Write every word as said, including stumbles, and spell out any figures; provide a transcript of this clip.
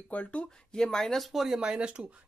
Equal to ये minus four, ये minus two.